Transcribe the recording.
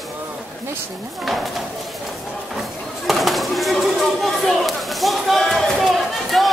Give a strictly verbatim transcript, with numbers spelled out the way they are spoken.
Myśli, nie?